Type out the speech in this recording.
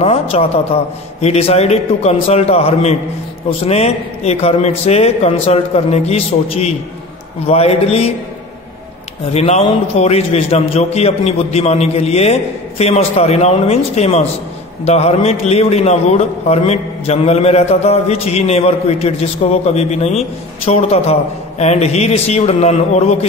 चाहता था। He decided to consult a hermit. उसने एक हर्मिट से कंसल्ट करने की सोची। Widely renowned for his wisdom, जो कि अपनी बुद्धिमानी के लिए फेमस था। Renowned means famous. The hermit lived in a wood. Hermit जंगल में रहता था। Which he never quitted, जिसको वो कभी भी नहीं छोड़ता था। And he received none, और वो